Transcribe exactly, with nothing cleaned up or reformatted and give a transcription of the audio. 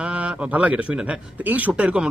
ভালো লাগে এটা শুনেন। হ্যাঁ, তো এই সুরটা এরকম।